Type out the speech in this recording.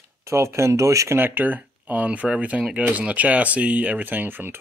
12-pin Deutsch connector on for everything that goes in the chassis, everything from